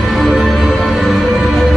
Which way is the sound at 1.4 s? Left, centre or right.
Centre.